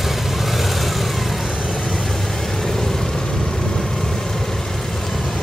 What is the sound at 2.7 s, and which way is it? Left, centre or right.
Vehicle, centre.